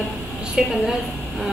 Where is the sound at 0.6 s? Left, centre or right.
Centre.